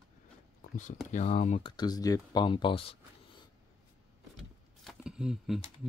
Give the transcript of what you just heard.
Cum să... Ia mă, cât îs de pampas.